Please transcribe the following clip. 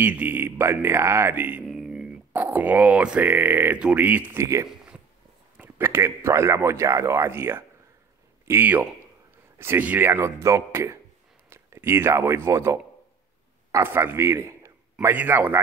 Balneari, cose turistiche, perché parliamo chiaro, a tia, io, siciliano doc, gli davo il voto a Salvini, ma gli davo una